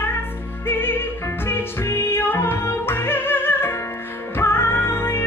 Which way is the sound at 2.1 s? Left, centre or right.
Left.